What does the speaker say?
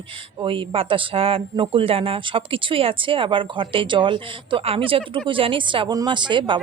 ওই বাতাসা, নকুলদানা সব কিছুই আছে, আবার ঘটে জল। তো আমি যতটুকু জানি শ্রাবণ মাসে বাবা।